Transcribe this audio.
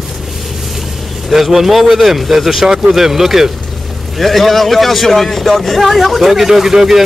There's one more with him. There's a shark with him. Look it. Il y a un requin sur lui. Doggy, doggy, doggy.